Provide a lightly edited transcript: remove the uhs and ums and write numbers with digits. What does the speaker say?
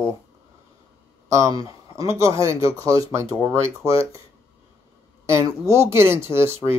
I'm gonna go ahead and go close my door right quick. And we'll get into this review.